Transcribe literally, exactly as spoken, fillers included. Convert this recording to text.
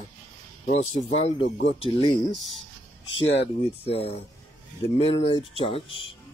Rosivaldo Gotti Lins shared with uh, the Mennonite Church.